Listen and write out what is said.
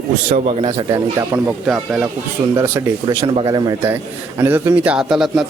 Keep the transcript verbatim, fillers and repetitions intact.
उत्सव बघण्यासाठी. आणि ते आपण बघतोय, आपल्याला खूप सुंदर असं डेकोरेशन बघायला मिळत आहे. आणि जर तुम्ही त्या आत आलात ना.